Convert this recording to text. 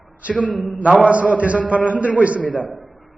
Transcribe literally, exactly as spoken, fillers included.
지금 나와서 대선판을 흔들고 있습니다.